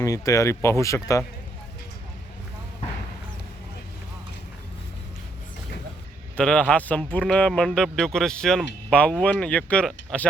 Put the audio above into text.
तुम्ही तयारी पाहू शकता. तर हा संपूर्ण मंडप डेकोरेशन 52 एकर अशा.